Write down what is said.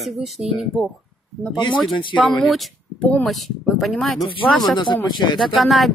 Всевышний и не Бог. Но помочь, помощь, вы понимаете, ваша помощь. Так она.